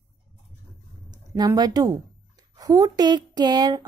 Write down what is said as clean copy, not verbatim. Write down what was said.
Number 2. Who take care